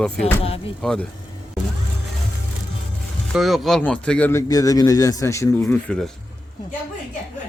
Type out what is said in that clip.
Afiyet. Sağ ol abi. Hadi. Yok yok kalkma. Tekerlekliye de bineceksin sen şimdi, uzun sürer. Gel buyur gel. Buyur.